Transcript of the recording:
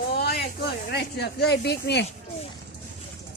อ้ย ไอ้โก้อยากได้เสื้อคือไอ้บิ๊กนี่